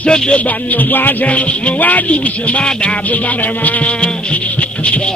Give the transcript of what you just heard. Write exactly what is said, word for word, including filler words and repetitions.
Sede ban gwaje mu wa du ma da bu barema.